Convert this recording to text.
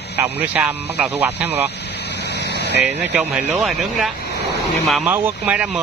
Trồng lúa sam bắt đầu thu hoạch hết bà con. Thì nói chung thì lúa thì đứng đó, nhưng mà mới quất mấy đám mưa.